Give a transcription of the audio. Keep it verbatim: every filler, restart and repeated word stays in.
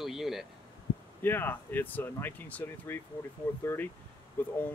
Unit. Yeah, it's a nineteen seventy-three forty-four thirty with only.